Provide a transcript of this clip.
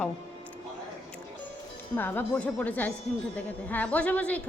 বাবা বসে পড়েছে আইসক্রিম খেতে খেতে। হ্যাঁ বসে বসেই।